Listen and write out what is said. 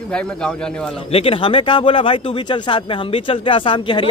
भाई मैं गांव जाने वाला हूँ। लेकिन हमें कहाँ बोला भाई तू भी चल साथ में, हम भी चलते आसाम की हरियाली।